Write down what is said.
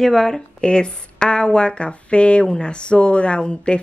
Llevar es agua, café, una soda, un té.